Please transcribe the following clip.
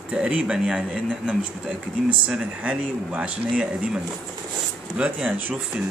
تقريبا يعني، لأن إحنا مش متأكدين من السعر الحالي وعشان هي قديمة جدا. دلوقتي هنشوف.